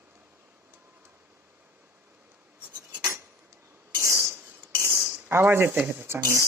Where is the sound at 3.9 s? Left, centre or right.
Right.